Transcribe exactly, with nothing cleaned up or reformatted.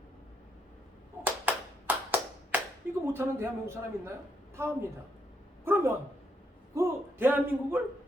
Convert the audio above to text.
어, 이거 못하는 대한민국 사람 있나요? 다 합니다. 그러면 그 대한민국을